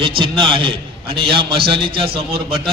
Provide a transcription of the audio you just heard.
हे चिन्ह आहे आणि या मशालीच्या समोर बटन.